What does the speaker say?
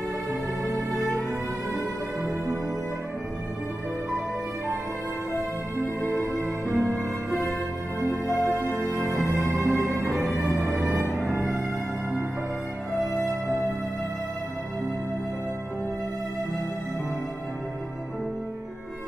(no speech)